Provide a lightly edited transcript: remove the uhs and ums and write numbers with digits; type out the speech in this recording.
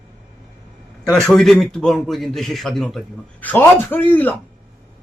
তারা শহীদে মৃত্যুবরণ করেছেন দেশের স্বাধীনতার জন্য, সব সরিয়ে দিলাম।